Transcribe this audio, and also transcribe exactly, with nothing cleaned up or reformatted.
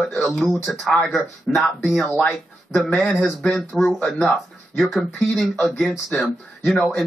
Allude to Tiger not being liked. The man has been through enough. You're competing against him, you know, and.